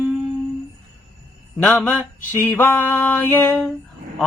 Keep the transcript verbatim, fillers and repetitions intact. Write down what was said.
நம சிவாய.